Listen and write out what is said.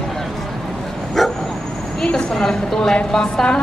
Kiitos kun olette tulleet vastaan.